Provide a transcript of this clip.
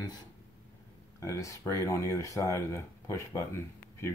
I just sprayed on the other side of the push button a few